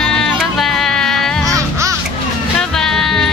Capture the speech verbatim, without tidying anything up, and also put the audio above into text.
Bye-bye. Bye-bye.